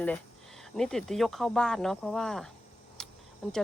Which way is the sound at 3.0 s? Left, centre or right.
Centre.